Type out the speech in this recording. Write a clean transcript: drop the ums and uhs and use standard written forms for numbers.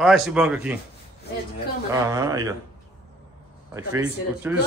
Ah, esse banco aqui. É de cama, né? Aham, aí, ó. Aí fez, utilizou.